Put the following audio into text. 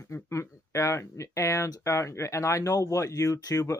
And I know what YouTube